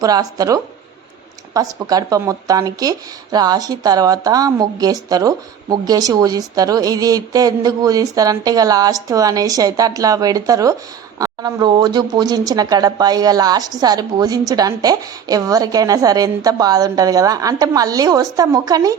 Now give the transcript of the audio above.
రాస్తారు. పసుపు కడప మొత్తానికి రాసి తర్వాత ముగ్గేస్తారు. ముగ్గేసి పూజిస్తారు. ఇది అయితే ఎందుకు పూజిస్తారు అంటే ఇక లాస్ట్ అనేసి అయితే అట్లా పెడతారు. మనం రోజు పూజించిన కడప ఇక లాస్ట్ సారి పూజించడం అంటే ఎవరికైనా సరే ఎంత బాధ ఉంటుంది కదా. అంటే మళ్ళీ వస్తాము కానీ.